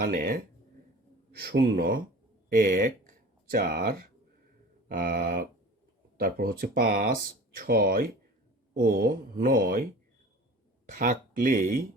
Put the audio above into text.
মানে 0, 1, 4, তারপর হচ্ছে 5, 6 ও 9 থাকলেই।